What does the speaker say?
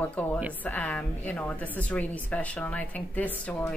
It goes. You know, this is really special, and I think this story.